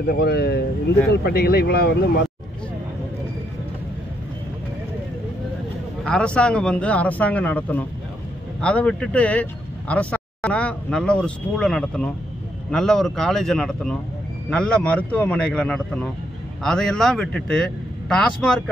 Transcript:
ஒரு இந்துக்கள் பண்டிகையில் இவ்வளோ வந்து அரசாங்கம் வந்து அரசாங்கம் நடத்தணும். அதை விட்டுட்டு அரசாங்கம் நல்ல ஒரு ஸ்கூலை நடத்தணும், நல்ல ஒரு காலேஜை நடத்தணும், நல்ல மருத்துவமனைகளை நடத்தணும். அதையெல்லாம் விட்டுட்டு டாஸ்மாக்.